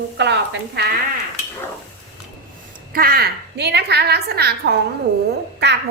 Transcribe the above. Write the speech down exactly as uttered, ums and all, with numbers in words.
กรอบกันค่ะ ค่ะ นี่นะคะลักษณะของหมูกาก